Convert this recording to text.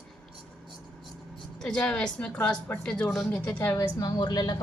तर ज्यावेळेस मी क्रॉसपट्टी जोडून घेते त्यावेळेस मग उरलेला.